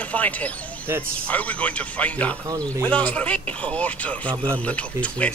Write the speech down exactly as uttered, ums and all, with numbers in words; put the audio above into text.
Find him? That's How are we going to find the Alan? only We'll ask the people. Reporter from the problem with little this.